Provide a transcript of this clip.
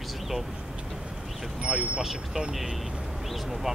Wizytą w maju w Waszyngtonie i rozmowami.